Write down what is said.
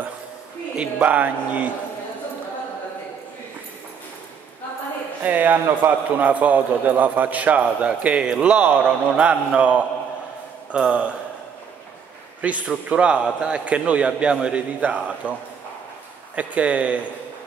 I bagni. E hanno fatto una foto della facciata che loro non hanno ristrutturata e che noi abbiamo ereditato e che